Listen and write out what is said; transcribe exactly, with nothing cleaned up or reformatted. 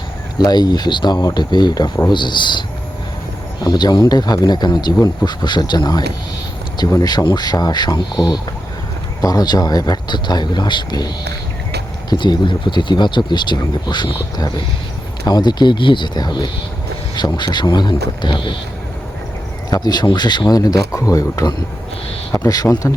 Life is not a bed of roses. আমরা যেমনটাই ভাবি না কেন, জীবন পুষ্পসজ্জা নয়। জীবনের সমস্যা, সংকট, পরাজয়, ব্যর্থতা এগুলো আসবে, কিন্তু এগুলোর প্রতি ইতিবাচক দৃষ্টিভঙ্গি পোষণ করতে হবে। আমাদেরকে এগিয়ে যেতে হবে, সমস্যার সমাধান করতে হবে। আপনি সমস্যার সমাধানে দক্ষ হয়ে উঠুন। আপনার সন্তান।